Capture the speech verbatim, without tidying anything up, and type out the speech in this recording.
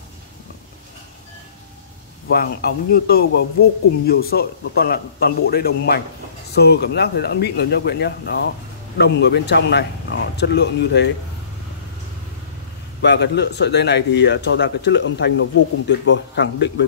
Vàng óng như tơ và vô cùng nhiều sợi, nó toàn là toàn bộ đây đồng mảnh, sờ cảm giác thấy đã mịn rồi nha quý vị nhé. Đó, đồng ở bên trong này, đó, chất lượng như thế. Và cái lượng sợi dây này thì cho ra cái chất lượng âm thanh nó vô cùng tuyệt vời, khẳng định với.